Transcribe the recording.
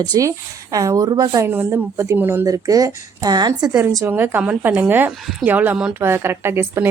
1 ரூபா காயின் வந்து 33 வந்திருக்கு. ஆன்சர் தெரிஞ்சவங்க கமெண்ட் பண்ணுங்கள். எவ்வளோ அமௌண்ட் கரெக்டாக கெஸ் பண்ணி.